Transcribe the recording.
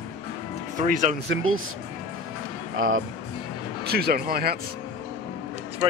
Three zone cymbals, two zone hi-hats. It's very